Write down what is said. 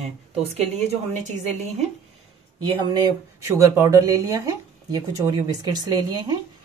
तो उसके लिए जो हमने चीज़ें ली हैं, ये हमने शुगर पाउडर ले लिया है, ये कुछ ओरियो बिस्किट्स ले लिए हैं।